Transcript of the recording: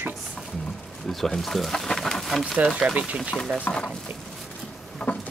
Treats. This is for hamster. Hamsters, rabbit, chinchillas, I can take.